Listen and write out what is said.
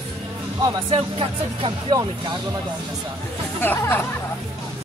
Oh, ma sei un cazzo di campione, Carlo, madonna santa.